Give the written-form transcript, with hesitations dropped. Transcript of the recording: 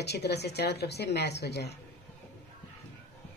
अच्छी तरह से चारों तरफ से मैश हो जाए।